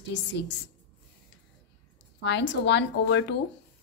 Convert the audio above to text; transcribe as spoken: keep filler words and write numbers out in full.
Six. Fine. So one over two.